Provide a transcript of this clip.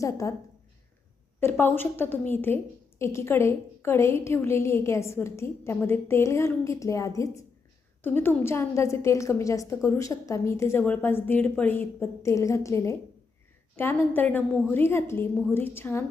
जातात. तर पाहू शकता तुम्ही इथे एकीकडे कढई ठेवलेली आहे गॅसवरती, त्यामध्ये तेल घालून घेतले आधीच. तुम्ही तुमच्या अंदाजे तेल कमी जास्त करू शकता. मी इथे जवळपास 1.5 पळी इतपत तेल घातलेले आहे. त्यानंतर मोहरी घातली. मोहरी छान.